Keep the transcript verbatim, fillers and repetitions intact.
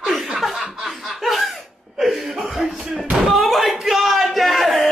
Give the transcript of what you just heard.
Oh, shit. Oh my God, Dad!